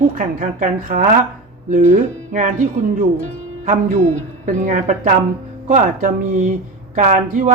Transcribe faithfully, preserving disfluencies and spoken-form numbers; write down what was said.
คู่แข่งทางการค้า หรืองานที่คุณอยู่ทำอยู่เป็นงานประจำก็อาจจะมีการที่ว่า